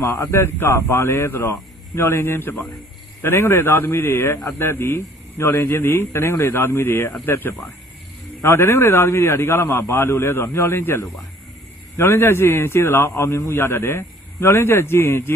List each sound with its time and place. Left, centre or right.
0.3 s a man's voice: left
2.5 s speech: centre
3.2 s a man's voice: left